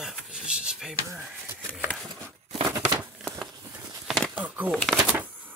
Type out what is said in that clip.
Is this just paper? Yeah. Oh, cool.